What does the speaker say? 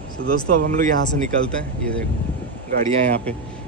तो दोस्तों अब हम लोग यहाँ से निकलते हैं। ये देखो गाड़ियाँ यहाँ पे।